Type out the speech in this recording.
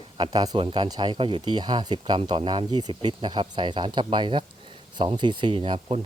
อัตราส่วนการใช้ก็อยู่ที่ 50 กรัมต่อน้ำ 20 ลิตรนะครับ ใส่สารจับใบสัก2 ซีซีนะครับพ่น